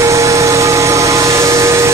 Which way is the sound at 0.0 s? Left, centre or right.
Right.